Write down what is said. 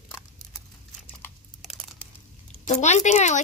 The one thing I like